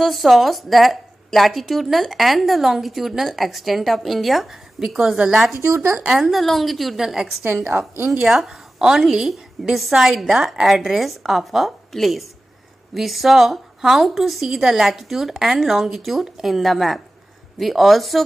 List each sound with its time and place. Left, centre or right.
0.0 s a woman's voice: centre
7.7 s a woman's voice: right
8.1 s a woman's voice: centre